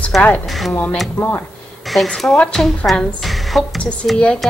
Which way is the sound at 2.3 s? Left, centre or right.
Left.